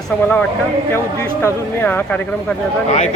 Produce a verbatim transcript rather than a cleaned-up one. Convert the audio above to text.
असं मला वाटतं. त्या उद्दिष्टातून मी हा कार्यक्रम करण्याचा निर्णय.